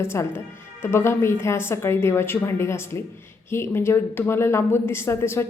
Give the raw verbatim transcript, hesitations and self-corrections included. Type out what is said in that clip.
चालतं. तर बघा, मी इथे आज सकाळी देवाची भांडी घासली. ही म्हणजे तुम्हाला लांबून दिसतात ते स्वच्छ.